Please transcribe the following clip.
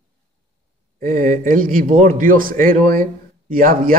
El Gibor, Dios héroe, y Avi.